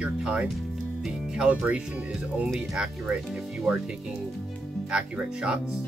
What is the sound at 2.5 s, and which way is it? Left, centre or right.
Speech, centre.